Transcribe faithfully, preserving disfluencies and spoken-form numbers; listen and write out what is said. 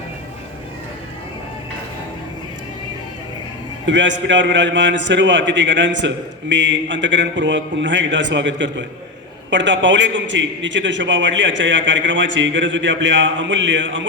व्यासपीठावर विराजमान सर्व अतिथीगणांचं मी अंतकरणपूर्वक पुन्हा एकदा स्वागत करतोय. पडता पावले तुमची, निश्चित शोभा वाढली आजच्या या कार्यक्रमाची. गरज होती आपल्या अमूल्य अमूल्य.